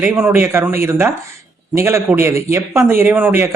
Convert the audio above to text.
இறைவனுடைய கருணை இருந்தா நிகழக்கூடியது. எப்ப அந்த இறைவனுடைய